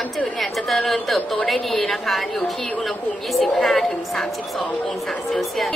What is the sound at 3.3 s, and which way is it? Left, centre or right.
Speech, centre.